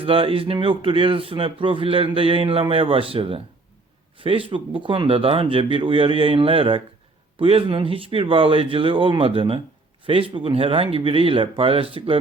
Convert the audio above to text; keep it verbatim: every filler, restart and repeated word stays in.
Daha iznim yoktur yazısını profillerinde yayınlamaya başladı. Facebook bu konuda daha önce bir uyarı yayınlayarak bu yazının hiçbir bağlayıcılığı olmadığını, Facebook'un herhangi biriyle paylaştıklarını